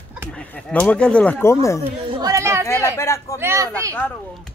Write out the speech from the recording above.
No, porque él se las come. Órale, así, la pera comido la caro.